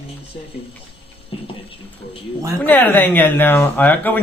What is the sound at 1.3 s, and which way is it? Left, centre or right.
Speech, left.